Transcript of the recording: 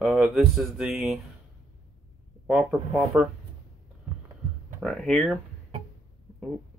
This is the Whopper Plopper right here. Oop.